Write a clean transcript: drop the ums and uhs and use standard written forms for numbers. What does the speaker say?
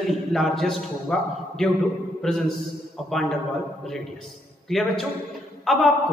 Largest होगा due to presence of van der Waals radius. Clear बच्चों? अब आपको।